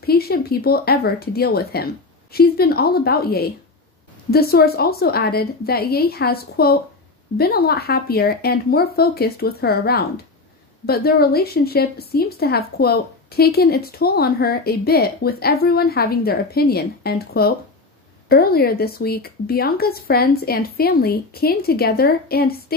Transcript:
patient people ever to deal with him. She's been all about Ye. The source also added that Ye has, quote, been a lot happier and more focused with her around, but their relationship seems to have, quote, taken its toll on her a bit with everyone having their opinion, end quote. Earlier this week, Bianca's friends and family came together and